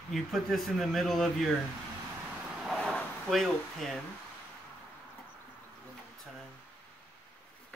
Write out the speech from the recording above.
You put this in the middle of your quail pen. One more time.